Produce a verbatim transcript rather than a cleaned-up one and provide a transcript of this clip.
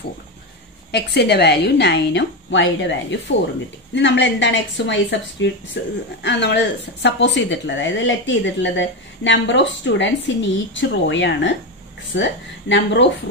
Four. എക്സിന്റെ value നയനും വൈയുടെ value ഫോറും കിട്ടി. ഇനി നമ്മൾ എന്താണ് എക്സും വൈ സബ്സ്റ്റിറ്റ്യൂട്ട് നമ്മൾ സപ്പോസ് ചെയ്തിട്ടുള്ളത്, അതായത് ലെറ്റ് ചെയ്തിട്ടുള്ളത്, number of students in each റോയാണ് X, number of.